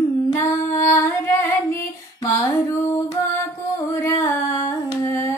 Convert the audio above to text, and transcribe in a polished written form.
మరువకురా.